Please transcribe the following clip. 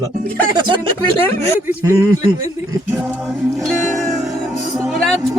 Ich bin bilemedik, ich bin bilemedik. Murat.